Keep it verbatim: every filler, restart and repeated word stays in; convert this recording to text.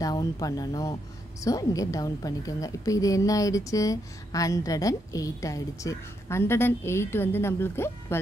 Down பண்ணணும். So இங்கே down பண்ணிக்கோங்க. இப்போ இது என்ன ஆயிடுச்சு? Hundred and eight ஆயிடுச்சு. Hundred and eight வந்து நம்மளுக்கு டுவெல்.